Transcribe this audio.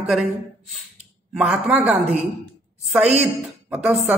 करेंगे। महात्मा गांधी सहित मतलब।